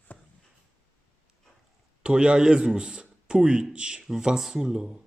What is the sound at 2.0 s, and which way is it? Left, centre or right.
A man's voice, centre.